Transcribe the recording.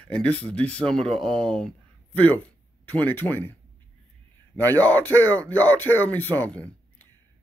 And this is December the 5th, 2020. Now y'all tell me something.